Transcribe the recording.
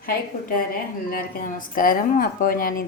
Hi കൂട്ടുകാരെ, എല്ലാവർക്കും നമസ്കാരം. അപ്പോൾ ഞാൻ